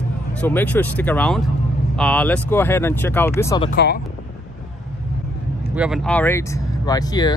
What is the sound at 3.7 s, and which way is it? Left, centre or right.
Speech, left.